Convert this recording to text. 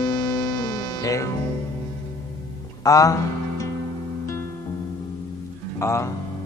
E A A.